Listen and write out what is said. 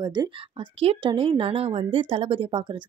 அது கேட்டோன்னே நானா வந்து தளபதியை பார்க்குறதுக்கு.